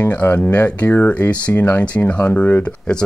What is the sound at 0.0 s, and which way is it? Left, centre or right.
Speech, left.